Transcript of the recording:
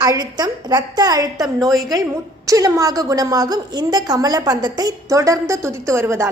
அழுத்தம், இரத்த அழுத்தம் நோய்கள் முற்றிலுமாக குணமாகும் இந்த கமல பந்தத்தை தொடர்ந்து துதித்து வருவதால்.